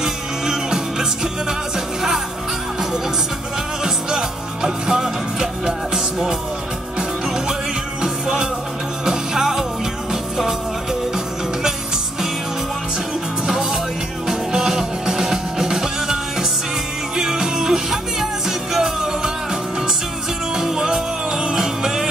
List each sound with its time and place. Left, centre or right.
0.0 s music: centre
3.8 s music: centre
13.5 s music: centre
20.5 s music: centre